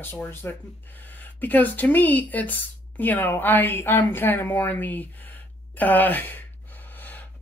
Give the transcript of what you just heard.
Dinosaurs. That, because to me, it's, you know, I'm kind of more in the